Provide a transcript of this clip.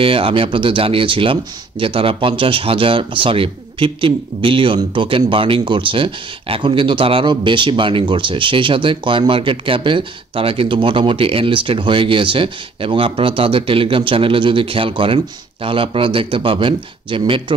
আমি আপনাদের জানিয়েছিলাম যে তারা 50,000, sorry, 50 billion token burning করছে। এখন কিন্তু তারা আরও বেশি বার্নিং করছে। সেই সাথে কয়েন মার্কেট ক্যাপে তারা কিন্তু মোটামুটি এনলিস্টেড হয়ে গিয়েছে এবং আপনারা তাদের টেলিগ্রাম চ্যানেলে যদি খেয়াল করেন, তাহলে আপনারা দেখতে পাবেন যে মেট্রো।